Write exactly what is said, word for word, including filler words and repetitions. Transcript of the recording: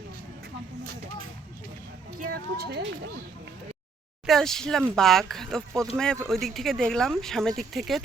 দেখতে আসছিলাম বাঘ, তো প্রথমে ওই দিক থেকে দেখলাম, সামনের দিক থেকে।